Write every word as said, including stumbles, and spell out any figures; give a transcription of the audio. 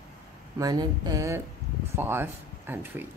Minus eight, five, and three.